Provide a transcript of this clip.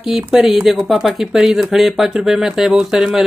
की परी देखो, पापा की परी इधर खड़ी है। 5 रुपए में आता है बहुत सारे।